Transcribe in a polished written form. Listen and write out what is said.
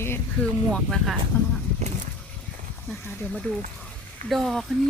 คือหมวกนะคะข้างหลัง นะคะ เดี๋ยวมาดู ดอกนี้